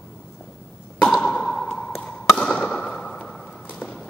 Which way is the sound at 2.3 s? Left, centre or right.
Centre.